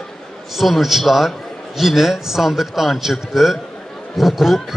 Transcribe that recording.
Sonuçlar yine sandıktan çıktı. Hukuk.